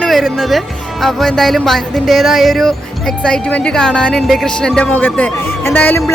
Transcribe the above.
വരുന്നത്. അപ്പോൾ എന്തായാലും അതിന്റേതായൊരു എക്സൈറ്റ്മെൻറ്റ് കാണാനുണ്ട് കൃഷ്ണന്റെ മുഖത്ത്. എന്തായാലും.